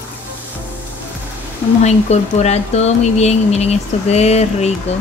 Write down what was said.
Vamos a incorporar todo muy bien y miren esto qué rico.